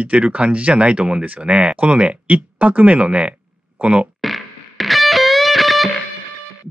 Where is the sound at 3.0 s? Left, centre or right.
Right.